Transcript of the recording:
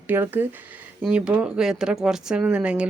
കുട്ടികൾക്ക് ഇനിയിപ്പോൾ എത്ര കുറച്ചാണെന്നുണ്ടെങ്കിലും.